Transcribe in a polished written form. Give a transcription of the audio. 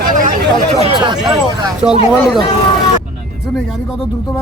চল চল চল, মোবাইল শুনি গাড়ি কত দ্রুত।